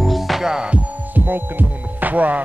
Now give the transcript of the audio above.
Sky, smoking on the fry.